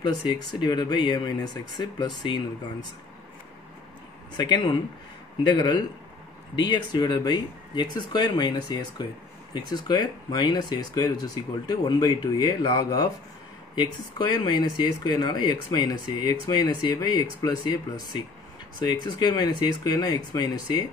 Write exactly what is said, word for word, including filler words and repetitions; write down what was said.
Plus x divided by a minus x plus சின்னு இருக்கு answer. Second one, integral dx divided by x square minus a square, x square minus a square, which is equal to one by two a log of x square minus a square னால x minus a, x minus a by x plus a plus c. So x square minus a square னா x minus a.